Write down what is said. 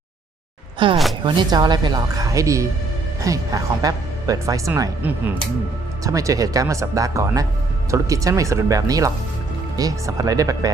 เฮ้ยวันนี้จะเอาอะไรไปหลอกขายดี เฮ้ยหาของแป๊บ เปิดไฟสักหน่อย อือหือถ้าไม่เจอเหตุการณ์เมื่อสัปดาห์ก่อนนะ ธุรกิจฉันไม่สะดุดแบบนี้หรอก เอ๊ะ สัมผัสอะไรได้แปลกๆ